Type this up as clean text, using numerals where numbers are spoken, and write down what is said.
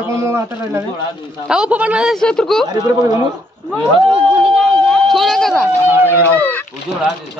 ଆଉ ଫୋପାଡ଼ ମାରି ସେଥିରକୁ। ଛୋଡ଼ା କଥା।